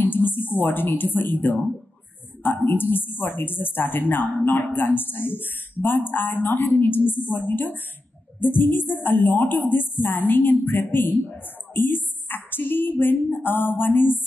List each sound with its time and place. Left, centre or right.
0.0 s a woman's voice: left